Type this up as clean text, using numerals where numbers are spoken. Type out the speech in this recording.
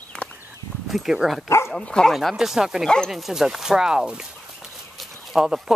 Look at Rocky. I'm coming. I'm just not going to get into the crowd. All the